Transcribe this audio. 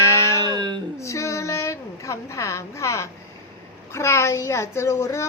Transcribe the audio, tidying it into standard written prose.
ชื่อเล่นคำถามค่ะ ใครอยากจะรู้เรื่อง